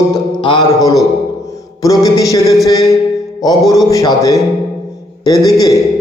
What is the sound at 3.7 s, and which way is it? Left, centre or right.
A man's voice, centre.